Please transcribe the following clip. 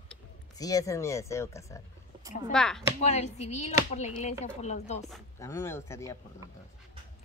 Sí, ese es mi deseo, casarme. Va. ¿Por el civil o por la iglesia o por los dos? A mí me gustaría por los dos.